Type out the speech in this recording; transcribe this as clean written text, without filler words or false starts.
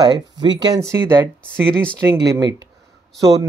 We can see that series string limit. So